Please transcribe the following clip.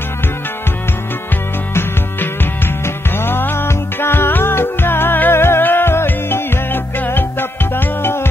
Angkana iya ketep.